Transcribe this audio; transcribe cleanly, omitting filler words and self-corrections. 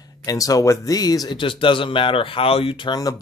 And so with these, it just doesn't matter how you turn the